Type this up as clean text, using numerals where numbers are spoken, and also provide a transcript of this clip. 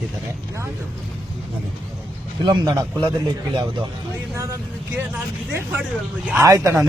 ಇದ್ದಾರೆ. ಫಿಲಮ್ ದಣ ಕುಲದಲ್ಲಿ ಕೀಳು ಯಾವುದು? ಆಯ್ತಣ್ಣ.